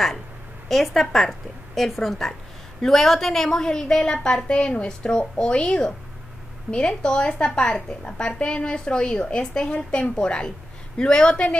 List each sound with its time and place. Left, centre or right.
0.7 s a woman's voice: centre